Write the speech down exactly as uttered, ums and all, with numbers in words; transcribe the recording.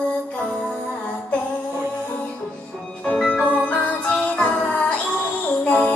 かっておまじないね。